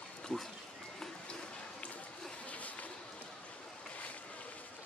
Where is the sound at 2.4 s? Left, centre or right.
Left.